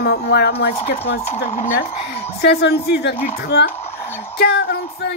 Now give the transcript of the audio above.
Voilà, moi aussi 86,9, 66,3, 45.